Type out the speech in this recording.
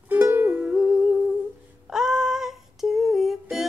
Ooh, why do you build?